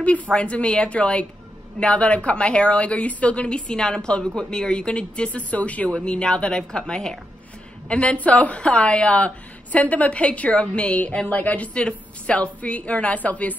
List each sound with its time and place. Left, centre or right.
0.0 s a woman's voice: left
5.9 s a woman's voice: centre